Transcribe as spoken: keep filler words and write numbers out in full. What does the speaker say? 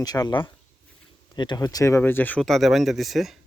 ইনশাল্লাহ। এটা হচ্ছে এভাবে যে সুতা দিয়ে বাইন্ধা দিছে।